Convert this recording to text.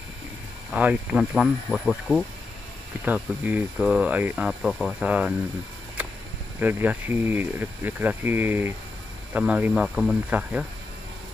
Hai teman-teman, bos-bosku, kita pergi ke kawasan rekreasi Taman Rimba Kemensah ya.